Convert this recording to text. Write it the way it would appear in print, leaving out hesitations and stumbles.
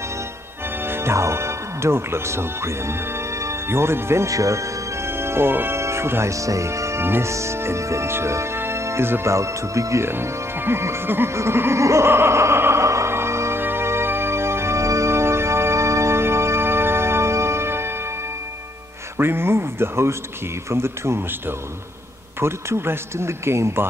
Now, don't look so grim. Your adventure, or should I say misadventure, is about to begin. Remove the host key from the tombstone, put it to rest in the game box.